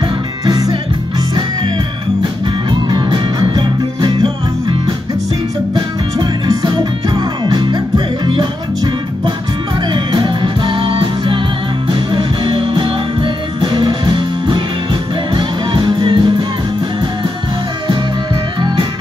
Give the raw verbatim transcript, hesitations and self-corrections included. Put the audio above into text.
About to set sail. I got me a car, it seats about twenty, so come on and bring your jukebox money.